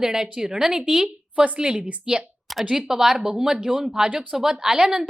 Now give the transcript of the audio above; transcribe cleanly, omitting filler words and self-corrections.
देण्याची रणनीती फसलेली दिसतीये. अजित पवार बहुमत घेऊन भाजपसोबत आल्यानंतर.